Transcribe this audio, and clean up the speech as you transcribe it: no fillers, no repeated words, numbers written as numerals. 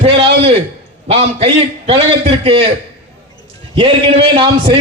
பேராவது நாம் கழகத்திற்கு ஏற்கனவே நாம்.